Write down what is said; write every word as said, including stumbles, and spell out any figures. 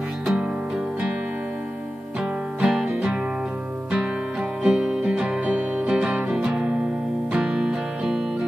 (no speech)